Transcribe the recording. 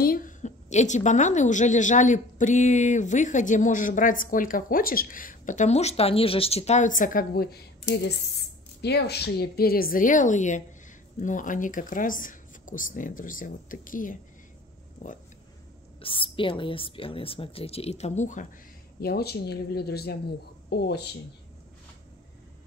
Эти бананы уже лежали при выходе, можешь брать сколько хочешь, потому что они же считаются как бы переспевшие, перезрелые, но они как раз вкусные, друзья, вот такие вот. Спелые, спелые, смотрите. И там муха. Я очень не люблю, друзья, мух. Очень.